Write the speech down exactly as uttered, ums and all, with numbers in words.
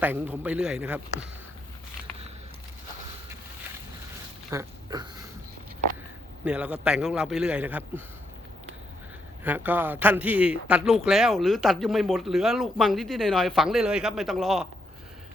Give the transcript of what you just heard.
แต่งผมไปเรื่อยนะครับ ฮะ เนี่ยเราก็แต่งของเราไปเรื่อยนะครับ ฮะก็ท่านที่ตัดลูกแล้ว หรือตัดยังไม่หมดเหลือลูกมั่งนิดๆหน่อยๆฝังได้เลยครับ ไม่ต้องรอ